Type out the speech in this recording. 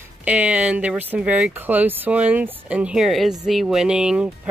And there were some very close ones. And here is the winning.